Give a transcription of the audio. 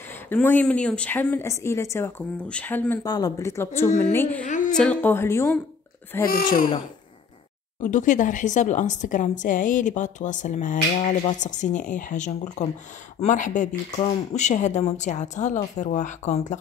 المهم اليوم شحال من أسئلة تاعكم وشحال من طلب اللي طلبتوه مني تلقوه اليوم في هذه الجولة. ودوك يظهر حساب الانستغرام تاعي، اللي بغات تواصل معايا، اللي بغات تسقسيني اي حاجة، نقول لكم مرحبا بكم، مشاهده ممتعة، تهلاو في رواحكم.